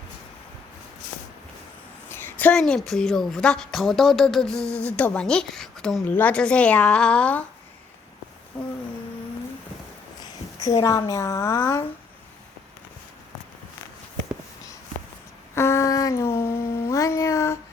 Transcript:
서연이 브이로그보다 더더더더더더 많이 구독 눌러주세요. 그러면 안녕 안녕.